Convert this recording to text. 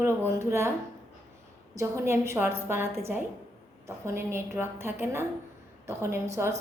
বন্ধুরা, যখনই আমি শর্টস বানাতে যাই তখনই নেটওয়ার্ক থাকে না, তখনই আমি শর্টস।